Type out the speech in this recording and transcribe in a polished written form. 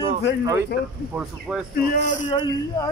Ahorita, por supuesto. Diario.